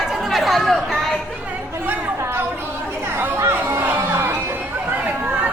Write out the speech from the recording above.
ฉันนึกว่าเธออยู่ไกล เกาหลีที่ไหน